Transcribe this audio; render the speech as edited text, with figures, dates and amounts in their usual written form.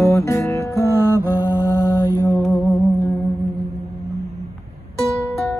Con el caballo.